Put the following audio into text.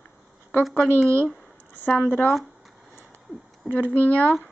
Coccolini, Sandro, Gervinho.